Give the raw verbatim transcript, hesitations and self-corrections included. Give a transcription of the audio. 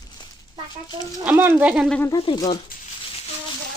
এমন began began তাড়াতাড়ি কর।